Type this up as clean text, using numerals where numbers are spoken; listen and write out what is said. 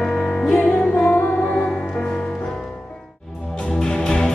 Nie ma.